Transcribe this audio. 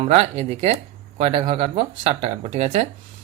আমরা এদিকে কয়টা ঘর কাটবো? 7টা কাটবো, ঠিক আছে।